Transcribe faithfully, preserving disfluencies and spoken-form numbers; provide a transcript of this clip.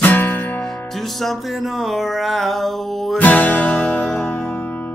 Do something or I will.